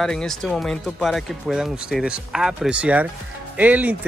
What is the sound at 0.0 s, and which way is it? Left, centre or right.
Speech, centre.